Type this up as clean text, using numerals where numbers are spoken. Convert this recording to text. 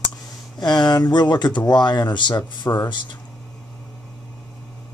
And we'll look at the y-intercept first.